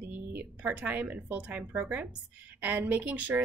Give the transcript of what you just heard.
the part-time and full-time programs and making sure